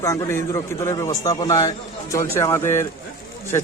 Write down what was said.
প্রাঙ্গণে হিন্দু রক্ষী দলের ব্যবস্থাপনায় চলছে আমাদের।